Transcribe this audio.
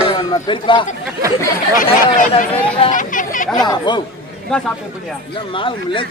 பெரியப்பா. ஏண்டா, ஓ. என்ன சாப்பிட்டு? என்ன மாவு?